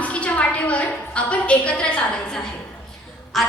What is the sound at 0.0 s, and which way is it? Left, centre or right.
A woman's voice, centre.